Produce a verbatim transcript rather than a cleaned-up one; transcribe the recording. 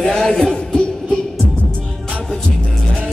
Yeah, yeah. Apa cerita?